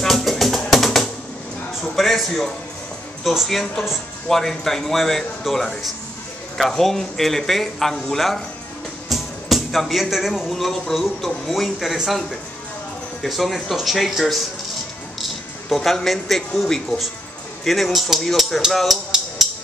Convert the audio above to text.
Su precio, $249. Cajón LP angular. Y también tenemos un nuevo producto muy interesante, que son estos shakers totalmente cúbicos. Tienen un sonido cerrado.